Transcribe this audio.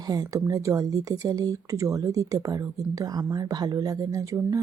হ্যাঁ, তোমরা জল দিতে চাইলে একটু জলও দিতে পারো, কিন্তু আমার ভালো লাগে না জন্য।